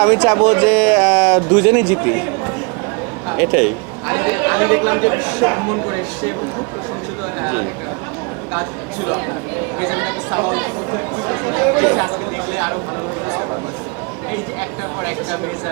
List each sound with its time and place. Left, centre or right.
0.0 s speech: centre
3.2 s speech: right
7.4 s speech: right
9.8 s speech: right